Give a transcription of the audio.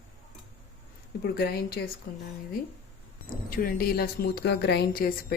ఇప్పుడు గ్రైండ్ చేసుకుందాం. ఇది చూడండి, ఇలా స్మూత్గా గ్రైండ్ చేసి.